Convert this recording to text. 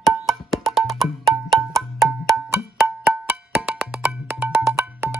(no speech)